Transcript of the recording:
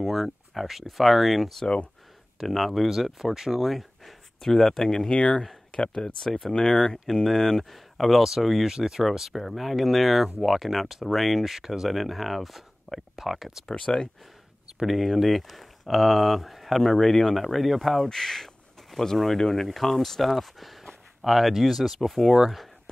Weren't actually firing, so did not lose it, fortunately. Threw that thing in here, kept it safe in there. And then I would also usually throw a spare mag in there, walking out to the range, because I didn't have like pockets per se. It's pretty handy. Had my radio in that radio pouch. Wasn't really doing any comm stuff. I had used this before.